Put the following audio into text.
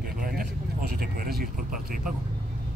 Volverlo a vender o se te puede recibir por parte de pago.